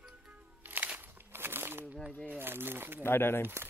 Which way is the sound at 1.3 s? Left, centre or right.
Right.